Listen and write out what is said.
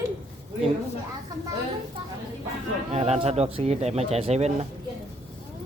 ร้านสะดวกซื้อแต่ไม่ใช่เซเว่นนะ